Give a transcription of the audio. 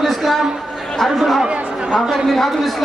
Islam, Ariful Haque, Hafez Minhajul Islam.